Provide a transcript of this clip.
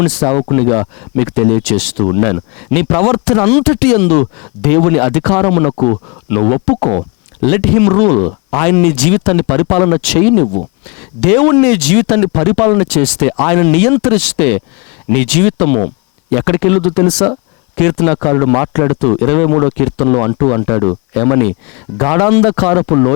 సేవకునిగా మీకు తెలియచేస్తూ ఉన్నాను. నీ ప్రవర్తన అంతటి యందు దేవుని అధికారమునకు నువ్వు ఒప్పుకో. Let him rule. ఆయన నీ జీవితాన్ని పరిపాలన చేయి. నువ్వు దేవుని నీ జీవితాన్ని పరిపాలన చేస్తే, ఆయన నియంత్రిస్తే నీ జీవితము ఎక్కడికి వెళ్ళొద్దు తెలుసా? కీర్తనకారుడు మాట్లాడుతూ 23వ కీర్తనలో అంటాడు ఏమని? గాఢాంధకారపు.